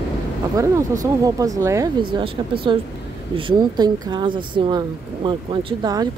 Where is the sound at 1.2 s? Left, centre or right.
Centre.